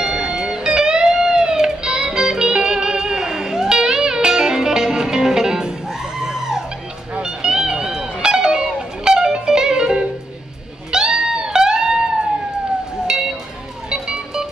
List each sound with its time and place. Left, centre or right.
0.0 s music: right
7.2 s music: centre
13.8 s music: right